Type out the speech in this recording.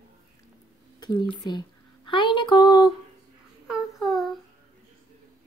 Can you say, hi, Nicole? Nicole.